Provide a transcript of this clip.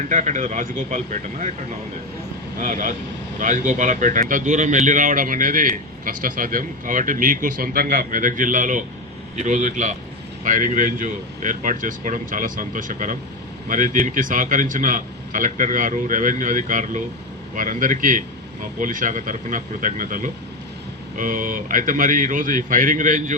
అంటే అక్కడ రాజగోపాల్పేటనా ఎక్కడ ఉంది? రాజగోపాలపేట. అంత దూరం వెళ్ళి రావడం అనేది కష్టసాధ్యం. కాబట్టి మీకు సొంతంగా మెదక్ జిల్లాలో ఈరోజు ఇట్లా ఫైరింగ్ రేంజ్ ఏర్పాటు చేసుకోవడం చాలా సంతోషకరం. మరి దీనికి సహకరించిన కలెక్టర్ గారు, రెవెన్యూ అధికారులు వారందరికీ మా పోలీస్ శాఖ తరఫున కృతజ్ఞతలు. అయితే మరి ఈరోజు ఈ ఫైరింగ్ రేంజ్.